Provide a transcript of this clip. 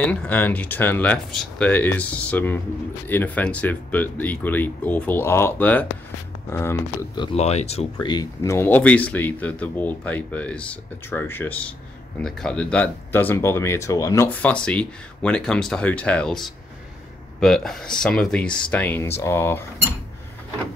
In and you turn left, there is some inoffensive but equally awful art there. The lights all pretty normal. Obviously the wallpaper is atrocious and the colour, that doesn't bother me at all. I'm not fussy when it comes to hotels, but some of these stains are